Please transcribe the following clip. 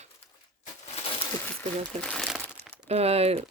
Як це сказати?